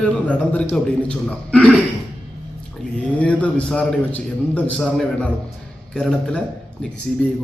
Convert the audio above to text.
நடந்திருக்கு அப்படின்னு சொன்னால் ஏது விசாரணை வச்சு எந்த விசாரணை வேணாலும் கேரளத்தில் இன்னைக்கு சிபிஐ.